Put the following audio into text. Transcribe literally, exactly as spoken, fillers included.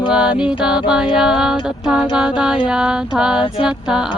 아미다바야 타타가다야 다지아타.